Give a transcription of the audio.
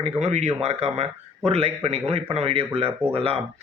பண்ணிக்கோங்க. வீடியோ மறக்காமல் ஒரு லைக் பண்ணிக்கோங்க. இப்போ நம்ம வீடியோக்குள்ளே போகலாம்.